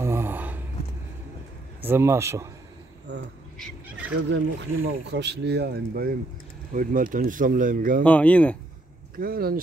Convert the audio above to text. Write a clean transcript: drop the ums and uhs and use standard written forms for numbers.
זה משהו. אחרי זה הם אוכלים ארוחה שנייה, הם באים, עוד מעט אני שם להם גם. הנה. כן, אני.